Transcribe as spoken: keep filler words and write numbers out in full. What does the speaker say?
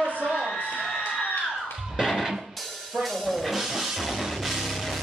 Songs. Stranglehold.